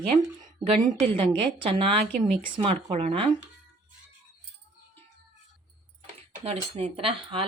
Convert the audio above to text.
ಗಂಟಿಲ್ದಂಗೆ ಚೆನ್ನಾಗಿ ಮಿಕ್ಸ್ ಮಾಡ್ಕೊಳ್ಳೋಣ. ನೋಡಿ ಸ್ನೇಹಿತರೆ, ಹಾಲು.